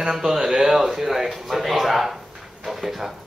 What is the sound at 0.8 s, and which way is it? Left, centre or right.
Speech, centre.